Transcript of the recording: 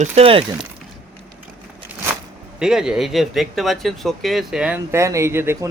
বুঝতে পেরেছেন? ঠিক আছে, এই যে দেখতে পাচ্ছেন শোকেস হ্যান ত্যান, এই যে দেখুন।